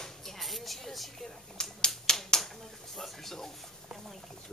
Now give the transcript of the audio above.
Yeah, and then she'd go back and she'd like play for. I'm like, Slap yourself. I'm like.